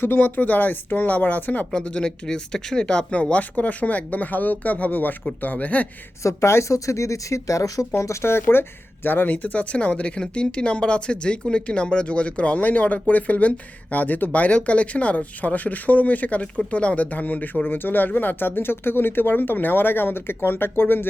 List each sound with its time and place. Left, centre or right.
0.0 s speech: left
1.7 s speech: left
6.2 s speech: left